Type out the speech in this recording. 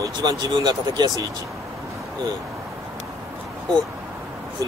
一番自分が叩きやすい位置、を踏ん